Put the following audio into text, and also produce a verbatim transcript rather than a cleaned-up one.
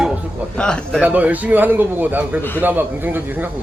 없을 것 같아. 나 너 열심히 하는 거 보고 난 그래도 그나마 긍정적이게 생각하고.